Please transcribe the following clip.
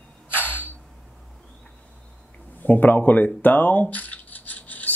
Comprar um coletão.